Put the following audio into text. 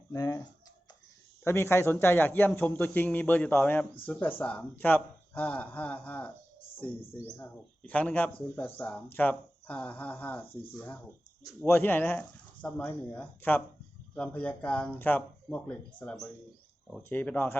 นะฮะถ้ามีใครสนใจอยากเยี่ยมชมตัวจริงมีเบอร์ติดต่อไหมครับ 083 ครับ 555 4456 อีกครั้งหนึงครับ 083 ครับ 555 4456 วัวที่ไหนนะฮะ ซับน้อยเหนือ ครับ ลำพญากลาง ครับ มวกเหล็กสระบุรี โอเคพี่น้องครับ